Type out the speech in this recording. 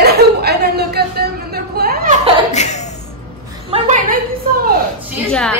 And I look at them and they're black. My white Nike socks. Yeah.